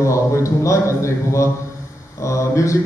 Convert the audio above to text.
Ah vawi thum lai kan nei bawk a, music.